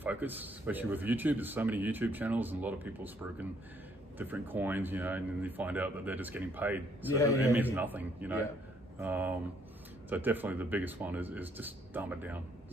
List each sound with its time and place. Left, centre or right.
0.0 s speech: centre